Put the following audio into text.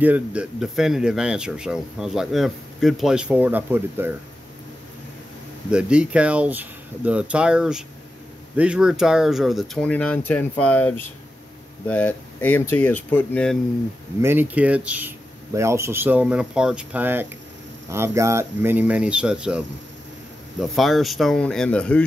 Get a definitive answer. So I was like, yeah, good place for it. I put it there. The decals, the tires, these rear tires are the 2910 5s that AMT is putting in many kits. They also sell them in a parts pack. I've got many, many sets of them. The Firestone and the